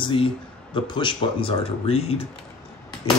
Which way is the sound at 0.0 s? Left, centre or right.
Left.